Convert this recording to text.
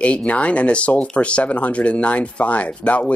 8.9 and it sold for $709,500. That was